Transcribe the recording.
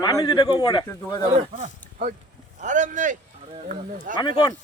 মামি যেটা কব ওটা। মামি কোন?